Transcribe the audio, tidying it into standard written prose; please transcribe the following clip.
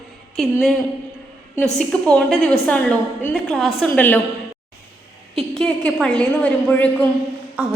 ഇന്ന് നുസിക്ക് പോകേണ്ട ദിവസമാണല്ലോ, ഇന്ന് ക്ലാസ് ഉണ്ടല്ലോ. ഇക്കയൊക്കെ പള്ളിയിൽ നിന്ന് വരുമ്പോഴേക്കും.